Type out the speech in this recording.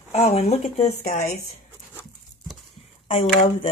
Oh, and look at this, guys. I love this.